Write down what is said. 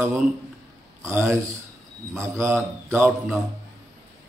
लागून आयज म्हाका डावट ना.